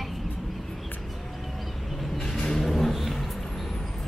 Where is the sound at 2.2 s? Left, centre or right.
Centre.